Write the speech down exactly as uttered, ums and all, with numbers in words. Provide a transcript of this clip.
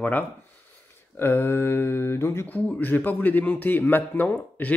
Voilà. Euh, donc du coup, je vais pas vous les démonter maintenant. J'ai